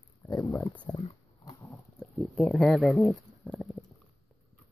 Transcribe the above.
I want some, but you can't have any of mine.